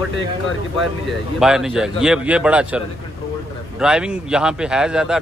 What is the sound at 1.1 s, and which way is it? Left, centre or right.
A man's voice, centre.